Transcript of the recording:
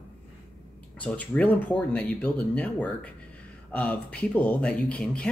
So it's real important that you build a network of people that you can count.